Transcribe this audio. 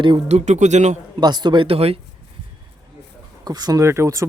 এই উদ্যোগটুকু যেন বাস্তবায়িত হয়। খুব সুন্দর একটা উৎসব।